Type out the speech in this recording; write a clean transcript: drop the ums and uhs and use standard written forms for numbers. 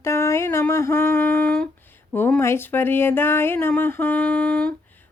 నమః. ఓం ఐశ్వర్యదాయ నమః.